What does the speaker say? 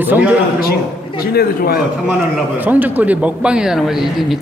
성주 지네도 좋아요. 장만하려고요. 성주거리 먹방이잖아 원래 이름이.